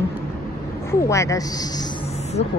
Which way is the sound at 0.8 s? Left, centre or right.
Centre.